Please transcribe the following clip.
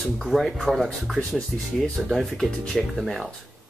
Some great products for Christmas this year, so don't forget to check them out.